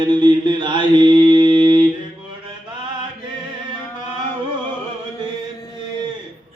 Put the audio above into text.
लिहिलेलं आहे. गोड लागे माऊलीची.